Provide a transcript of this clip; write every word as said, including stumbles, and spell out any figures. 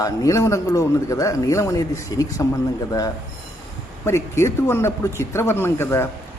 నీలం రంగులో ఉన్నది కదా, నీలం అనేది శనికి సంబంధం కదా. మరి కేతు అన్నప్పుడు చిత్రవర్ణం కదా.